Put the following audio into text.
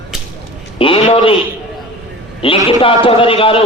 ఏలూరి లిఖితా చౌదరి గారు.